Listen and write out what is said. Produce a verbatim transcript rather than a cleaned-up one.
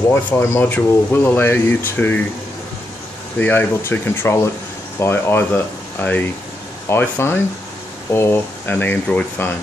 Wi-Fi module will allow you to be able to control it by either a iPhone or an Android phone.